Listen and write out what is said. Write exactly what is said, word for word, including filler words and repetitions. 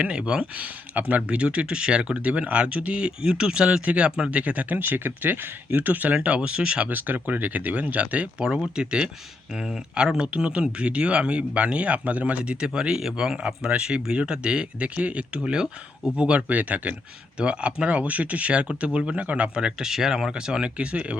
এবং আপনার ভিডিওটি একটু শেয়ার করে দেবেন। আর যদি ইউটিউব চ্যানেল থেকে আপনারা দেখে থাকেন, সেক্ষেত্রে ইউটিউব চ্যানেলটা অবশ্যই সাবস্ক্রাইব করে রেখে দেবেন, যাতে পরবর্তীতে আরও নতুন নতুন ভিডিও আমি বানিয়ে আপনাদের মাঝে দিতে পারি এবং আপনারা সেই ভিডিওটা দেখে একটু হলেও উপকার পেয়ে থাকেন। তো আপনারা অবশ্যই একটু শেয়ার করতে বলবেন না, কারণ আপনার একটা শেয়ার আমার কাছে অনেক কিছু। এবং